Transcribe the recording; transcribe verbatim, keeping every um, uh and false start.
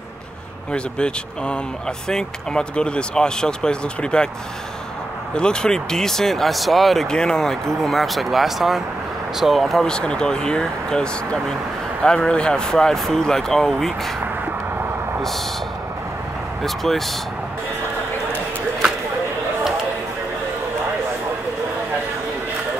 Where's the bitch? Um, I think I'm about to go to this Aw Shucks place. It looks pretty packed. It looks pretty decent. I saw it again on like Google Maps like last time. So I'm probably just gonna go here because I mean, I haven't really had fried food like all week. This, this place.